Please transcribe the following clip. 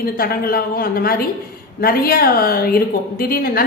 தடங்களாகும், அந்த மாதிரி நிறைய இருக்கும். திடீர்னு.